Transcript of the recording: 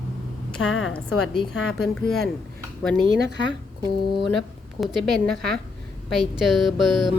ค่ะ สวัสดีค่ะเพื่อนๆ วันนี้นะคะครูเจเบนนะคะ ไปเจอเบอร์